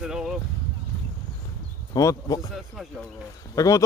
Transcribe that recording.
No, Se snažil, vole. Tak ono to.